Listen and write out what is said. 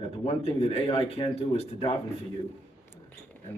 That the one thing that AI can't do is to daven for you. And